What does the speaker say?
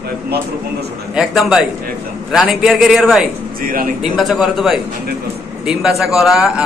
মাত্র 1500 টাকা। একদম ভাই? একদম। Running pair career ভাই? জি, রানিং। ডিম বাচ্চা করে তো ভাই? 100%। ডিম বাচ্চা করা।